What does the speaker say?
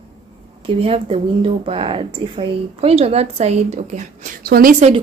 Okay, we have the window, but if I point on that side, okay, so on this side you